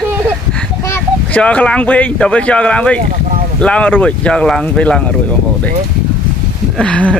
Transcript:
ខ្យល់ខ្លាំងពេក ដល់ពេលខ្យល់ខ្លាំងពេកឡើងរួច ខ្យល់ខ្លាំងពេកឡើងរួចបងប្អូនទេ។